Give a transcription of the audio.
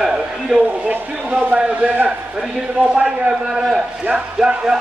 Guido van Stil zou ik bijna zeggen. Maar die zit er wel bij, maar ja.